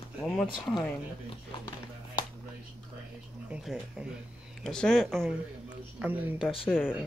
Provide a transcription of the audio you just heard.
One more time. Okay, that's it. I mean, that's it.